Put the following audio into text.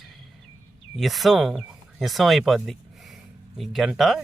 ఇసం అయిపోద్ది. ఈ గంట.